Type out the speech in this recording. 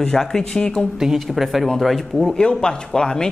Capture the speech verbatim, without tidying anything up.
Já criticam, tem gente que prefere o Android puro. Eu particularmente